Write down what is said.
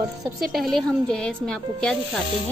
और सबसे पहले हम जो है इसमें आपको क्या दिखाते हैं।